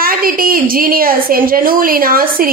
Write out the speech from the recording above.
Strategy genius என்ற நூலின் ஆசிரியர்.